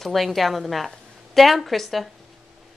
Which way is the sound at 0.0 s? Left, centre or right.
Centre.